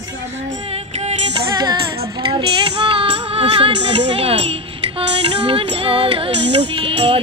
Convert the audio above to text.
समय बचत पर असर पड़ेगा। मुझ और।